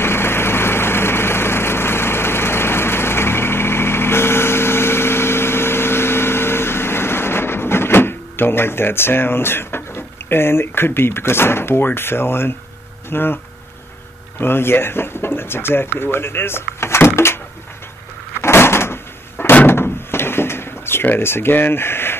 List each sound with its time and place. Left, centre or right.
0.0 s engine: left
13.1 s speech: left
14.4 s speech: left
18.4 s a sound: left
19.5 s door: left